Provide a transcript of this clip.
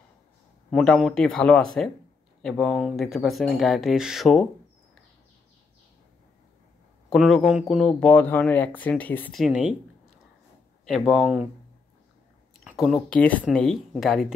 মোটামুটি ভালো আছে। এবং দেখতে পাচ্ছেন গাড়িটির শো, কোনো রকম কোনো বড় ধরনের অ্যাক্সিডেন্ট হিস্ট্রি নেই এবং কোনো কেস নেই গাড়িতে।